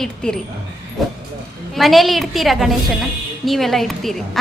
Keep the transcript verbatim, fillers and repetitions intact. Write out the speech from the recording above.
ಇಡ್ತೀರಿ ಮನೇಲಿ? ಇಡ್ತೀರಾ ಗಣೇಶನ? ನೀವೆಲ್ಲ ಇಡ್ತೀರಿ?